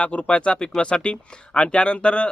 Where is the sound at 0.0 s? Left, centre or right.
Left.